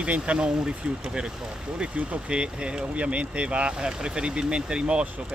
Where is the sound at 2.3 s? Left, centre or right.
Centre.